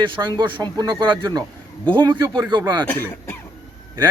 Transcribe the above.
স্বয়ংবর সম্পূর্ণ করার জন্য বহুমুখী পরিকল্পনা ছিলেন।